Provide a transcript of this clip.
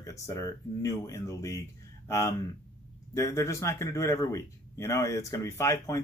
That are new in the league. They're just not going to do it every week. You know, it's going to be 5 points.